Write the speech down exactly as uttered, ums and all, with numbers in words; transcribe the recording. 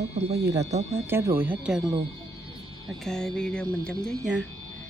Không có gì là tốt hết, trái rụi hết trơn luôn. Ok, video mình chấm dứt nha.